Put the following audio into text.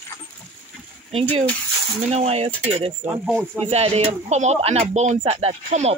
Thank you. I know why you stay there, so. It's either you come up and a bounce at that. Come up.